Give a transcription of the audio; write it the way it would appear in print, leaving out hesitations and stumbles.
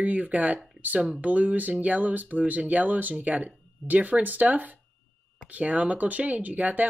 You've got some blues and yellows, blues and yellows, and you got different stuff. Chemical change, you got that.